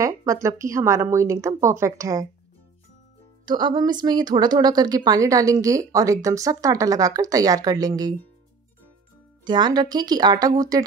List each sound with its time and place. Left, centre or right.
0.0 s speech: centre
3.4 s speech: centre
9.4 s speech: centre